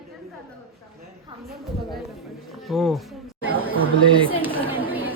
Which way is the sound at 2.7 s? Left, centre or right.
Centre.